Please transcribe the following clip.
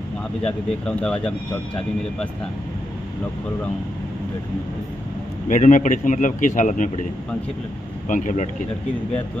वहाँ पे जाके देख रहा हूँ, दरवाज़ा चाबी मेरे पास था, लॉक खोल रहा हूँ, बेडरूम में पड़ी। बेडरूम में पड़ी थी, मतलब किस हालत में पड़ी थी? पंखे पे। पंखे पे लटकी। लड़की गया।